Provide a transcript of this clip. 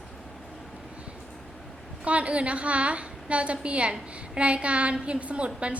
ก่อนอื่นนะคะ เราจะเปลี่ยนรายการพิมพ์สมุดบัญ